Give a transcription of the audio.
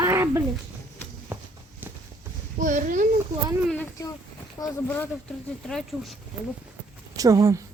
А, блін. Ой, Ірина Миколаївна мене хотіла забрати в 33-ю школу. Чого?